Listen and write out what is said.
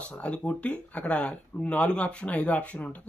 అది కొట్టి అక్కడ 4 ఆప్షన్ 5 ఆప్షన్ ఉంటుంది.